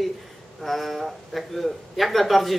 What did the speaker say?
Jakby jak najbardziej.